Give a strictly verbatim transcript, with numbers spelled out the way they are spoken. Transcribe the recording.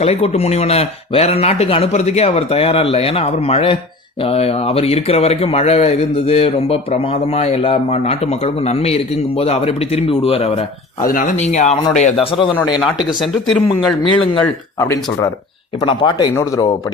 கலைக்கோட்டு முனிவனை வேற நாட்டுக்கு அனுப்புறதுக்கே அவர் தயாரா இல்லை. ஏன்னா அவர் மழை, அவர் இருக்கிற வரைக்கும் மழை இருந்தது, ரொம்ப பிரமாதமா எல்லா நாட்டு மக்களுக்கும் நன்மை இருக்குங்கும் போது அவர் எப்படி திரும்பி விடுவார் அவரை? அதனால நீங்க அவனுடைய தசரதனுடைய நாட்டுக்கு சென்று திரும்புங்கள், மீளுங்கள் அப்படின்னு சொல்றாரு. இப்ப நான் பாட்டை இன்னொரு தடவை படி.